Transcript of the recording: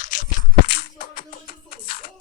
Bizim şu arkadaşa sorun. O.